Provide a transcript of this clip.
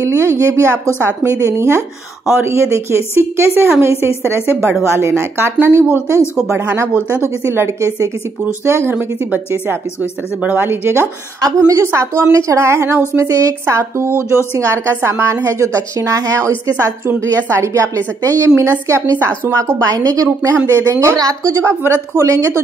लिए ये भी आपको साथ में ही देनी है। और ये देखिए सिक्के से हमें इसे इस तरह से बढ़वा लेना है, काटना नहीं बोलते हैं इसको, बढ़ाना बोलते हैं। तो किसी लड़के से, किसी पुरुष से या घर में किसी बच्चे से आप इसको इस तरह से बढ़वा लीजिएगा। अब हमें जो सातु हमने चढ़ाया है ना, उसमें से एक सातु जो श्रृंगार का सामान है, जो दक्षिणा है, और इसके साथ चुनरी या साड़ी भी आप ले सकते हैं। ये मिनस के अपनी सासू माँ को बायने के रूप में हम दे देंगे। और रात को जब आप व्रत खोलेंगे तो